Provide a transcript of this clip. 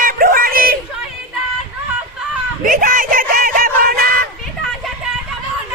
ফেব্রুয়ারি বৃথায় যেতে দেব না।